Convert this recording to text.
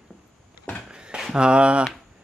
Ah.